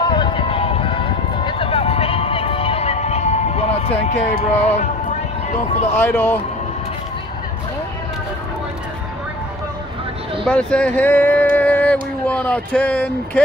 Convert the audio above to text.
We won our 10K, bro. Going for the idol. Everybody say, hey, we won our 10K.